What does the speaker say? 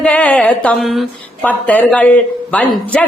தம் பத்தர்கள் வஞ்ச.